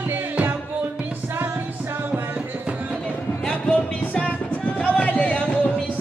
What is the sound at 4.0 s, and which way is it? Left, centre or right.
Music, left.